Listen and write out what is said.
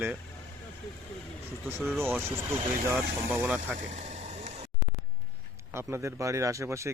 সুস্থ শরীরও অসুস্থ হয়ে যাওয়ার সম্ভাবনা থাকে। আপনাদের বাড়ির আশেপাশে।